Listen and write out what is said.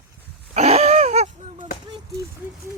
Mama, pretty, pretty.